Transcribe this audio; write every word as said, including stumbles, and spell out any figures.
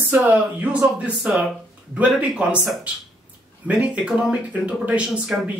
Uh, use of this uh, duality concept, many economic interpretations can be